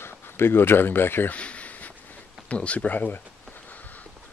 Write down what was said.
Big wheel driving back here. Little super highway.